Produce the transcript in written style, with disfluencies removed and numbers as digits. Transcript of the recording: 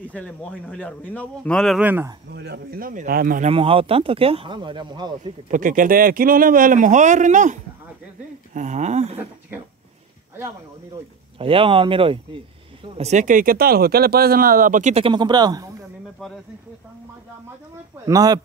Y se le moja y no se le arruina, vos. No le arruina. No se le arruina, mira. Ah, no le ha mojado tanto, ¿qué? Ah, no le ha mojado así. Que porque aquel de el kilo le mojó, arruinó. Ajá, ¿qué sí? Ajá. Chiquero. Allá van a dormir hoy. Allá van a dormir hoy. Sí. Así es que, ¿y qué tal, Jorge? ¿Qué le parecen las vaquitas que hemos comprado? No, hombre, a mí me parecen que están más ya no se puede. No se